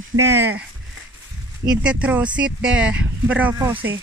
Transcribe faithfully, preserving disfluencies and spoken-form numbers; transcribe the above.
Det är inte trasigt, det är bra på sig.